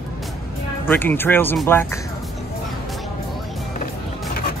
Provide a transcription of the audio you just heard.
Breaking trails in black.